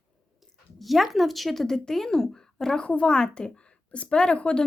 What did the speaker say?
Як навчити дитину рахувати з переходом